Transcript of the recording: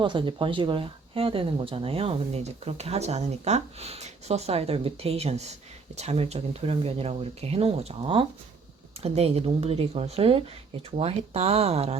이제 번식을 해야 되는 거잖아요. 근데 이제 그렇게 하지 않으니까 suicidal mutations, 자멸적인 돌연변이라고 이렇게 해놓은 거죠. 근데 이제 농부들이 그것을 좋아했다라는.